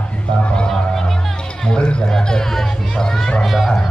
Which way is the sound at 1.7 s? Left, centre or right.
Left.